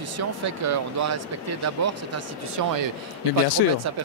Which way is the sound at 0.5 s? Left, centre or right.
Right.